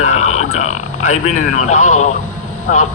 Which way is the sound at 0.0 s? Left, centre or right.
Left.